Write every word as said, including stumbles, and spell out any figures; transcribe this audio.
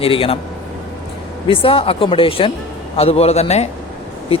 ഇരിക്കണം. Visa, accommodation, അതുപോലെ തന്നെ.